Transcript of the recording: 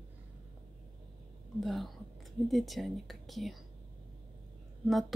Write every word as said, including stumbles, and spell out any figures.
Да, вот видите, они какие. На